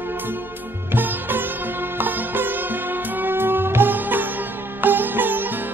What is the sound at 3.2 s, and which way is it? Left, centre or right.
Music, right.